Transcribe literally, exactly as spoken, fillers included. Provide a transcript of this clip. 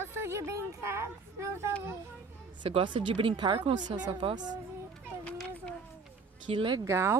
Gosto de brincar com meus avós. Você gosta de brincar com os seus avós? Que legal!